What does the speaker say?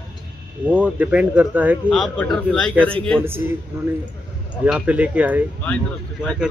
वो डिपेंड करता है कि आप बटरफ्लाई कैसी पॉलिसी उन्होंने यहाँ पे लेके आए, क्या क्या।